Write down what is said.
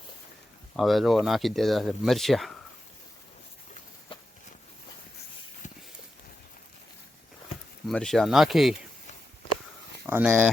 હવે જો નાખી દીધા છે મરચાં. મરચાં નાખી અને.